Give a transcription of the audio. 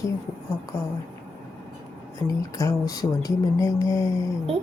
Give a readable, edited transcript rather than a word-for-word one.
ขี้หูออกก่อน อันนี้เกาส่วนที่มันแห้งๆ